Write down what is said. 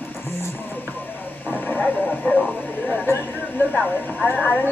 Look that way. I don't.